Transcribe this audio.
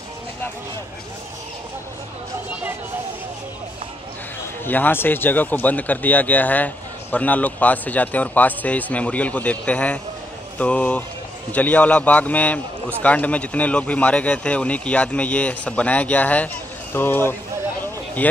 यहाँ से इस जगह को बंद कर दिया गया है, वरना लोग पास से जाते हैं और पास से इस मेमोरियल को देखते हैं। तो जलियांवाला बाग में उस कांड में जितने लोग भी मारे गए थे उन्हीं की याद में ये सब बनाया गया है। तो।